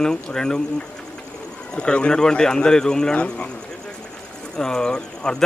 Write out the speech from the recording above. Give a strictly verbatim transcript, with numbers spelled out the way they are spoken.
రెండు ఇక్కడ ఉన్నటువంటి అందరి రూమ్లను అర్ధ.